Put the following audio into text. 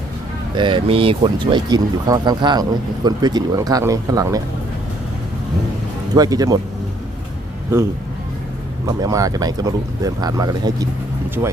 แต่มีคนช่วยกินอยู่ข้างๆนี่คนช่วยกินอยู่ข้างๆนี่ข้างหลังเนี่ย ช่วยกินจนหมด น้องแมวมาจากไหนก็ไม่รู้เดินผ่านมาก็เลยให้กินกินช่วย